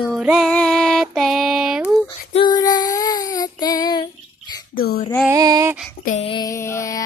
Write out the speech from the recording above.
Durete, durete, durete.